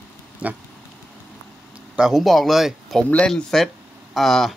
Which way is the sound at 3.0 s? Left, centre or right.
Centre.